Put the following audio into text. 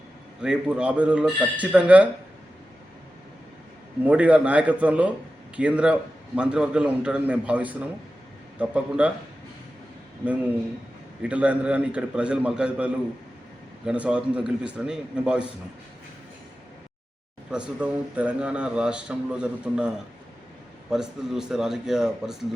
రేపు రాబోయే రోజుల్లో ఖచ్చితంగా మోడీ గారి నాయకత్వంలో కేంద్ర మంత్రివర్గంలో ఉంటాడని మేము భావిస్తున్నాము. తప్పకుండా మేము ఈటల రాజేందర్ గారిని ఇక్కడ ప్రజలు, మల్కాజ్గిరి ప్రజలు ఘన స్వాగతంతో గెలిపిస్తారని మేము భావిస్తున్నాం. ప్రస్తుతం తెలంగాణ రాష్ట్రంలో జరుగుతున్న పరిస్థితులు చూస్తే, రాజకీయ పరిస్థితులు.